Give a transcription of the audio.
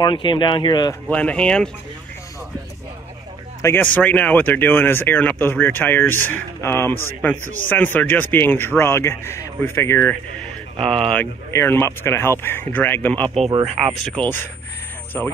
Warren came down here to lend a hand. I guess right now what they're doing is airing up those rear tires. Since they're just being drug, we figure airing them up's going to help drag them up over obstacles. So we